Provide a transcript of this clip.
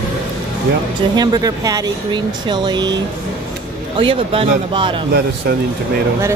Yeah. Which is a hamburger patty, green chili. Oh, you have a bun on the bottom. Lettuce, onion, tomato.